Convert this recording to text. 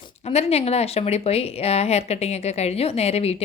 അന്നേരം ഞങ്ങൾ അഷ്ടമുടി പോയി ഹെയർ കട്ടിംഗ് ഒക്കെ കഴിഞ്ഞു നേരെ വീട്ടിൽ.